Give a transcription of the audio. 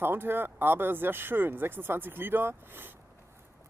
Sound her, aber sehr schön. 26 Lieder.